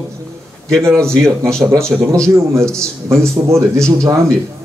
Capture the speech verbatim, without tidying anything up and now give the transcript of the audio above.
Generalizirati, naša braća dobro žive u Americi, imaju slobode, dižu džamije.